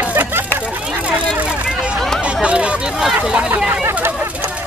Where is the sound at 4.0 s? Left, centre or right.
Right.